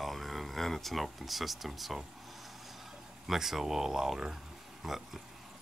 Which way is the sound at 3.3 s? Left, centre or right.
Centre.